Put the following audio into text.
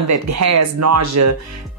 That has nausea.